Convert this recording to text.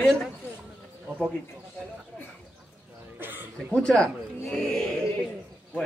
¿Bien? Un poquito. ¿Se escucha? Sí. Bueno.